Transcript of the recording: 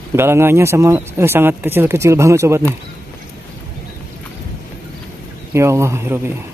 Galangannya sama sangat kecil-kecil banget sobat nih. Ya Allah, ya Rabbi.